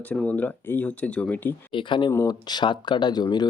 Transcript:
পাচ্ছেন বন্ধুরা, এই হচ্ছে জমিটি। এখানে মোট 7 কাঠা জমি।